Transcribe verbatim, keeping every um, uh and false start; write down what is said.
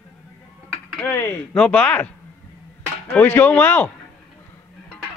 Hey. Not bad. Oh, he's going well.